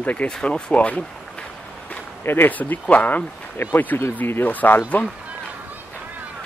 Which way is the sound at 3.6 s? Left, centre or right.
Left.